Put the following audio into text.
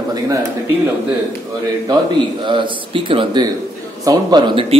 பார்த்தீங்கன்னா இந்த டிவியில் வந்து ஒரு டால்பி ஸ்பீக்கர் வந்து சவுண்ட் பார் வந்து.